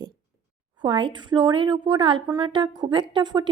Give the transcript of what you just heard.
White ফ্লোরের ওপর আলপনাটা খুব একটা ফোটে।